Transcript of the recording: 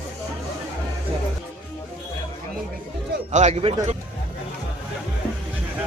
అగ్గిపెట్టు.